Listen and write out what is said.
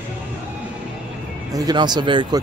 And you can also very quickly